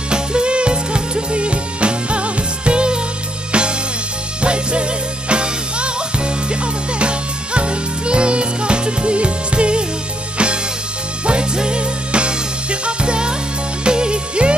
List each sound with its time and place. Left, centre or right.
0.1 s music: right